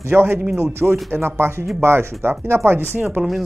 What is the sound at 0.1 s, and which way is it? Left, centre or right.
Speech, right.